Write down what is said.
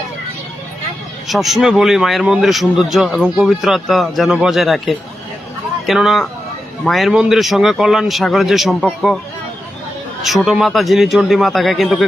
সবসময় বলি মায়ের মন্দিরের সৌন্দর্য এবং পবিত্রতা যেন বজায় রাখে, কেননা মায়ের মন্দিরের সঙ্গে কল্যাণ সাগরের যে সম্পর্ক, ছোট মাতা যিনি চণ্ডী মাতাকে কিন্তু।